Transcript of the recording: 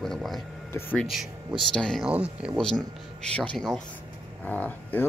Went away. The fridge was staying on. It wasn't shutting off.